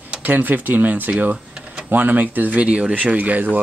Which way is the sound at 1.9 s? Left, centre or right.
Right.